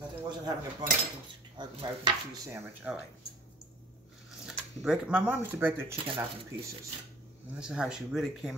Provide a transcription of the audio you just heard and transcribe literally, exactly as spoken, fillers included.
I wasn't having a brunch chicken American cheese sandwich. All right. You break it. My mom used to break their chicken up in pieces. And this is how she really came.